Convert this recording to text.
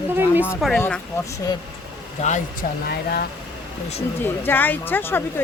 একদমই মিস করেন না। যা ইচ্ছা নায়রা, যা ইচ্ছা সবই।